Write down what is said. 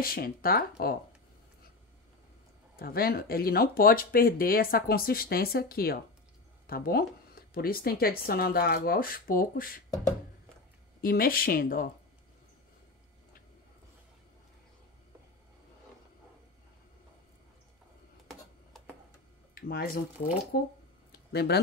Mexendo, tá? Ó. Tá vendo? Ele não pode perder essa consistência aqui, ó. Tá bom? Por isso tem que ir adicionando a água aos poucos e mexendo, ó. Mais um pouco. Lembrando